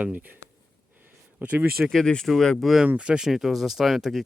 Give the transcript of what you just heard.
Oczywiście kiedyś tu, jak byłem wcześniej, to zastałem taki.